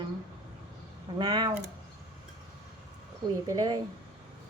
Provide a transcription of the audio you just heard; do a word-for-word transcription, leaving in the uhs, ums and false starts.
บักนาว คุยไปเลย